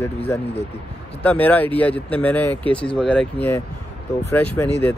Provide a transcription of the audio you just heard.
Visa नहीं देती। जितना मेरा आइडिया है, जितने मैंने केसेस वगैरह किए हैं, तो फ्रेश पे नहीं देते।